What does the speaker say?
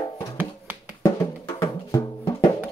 (no speech)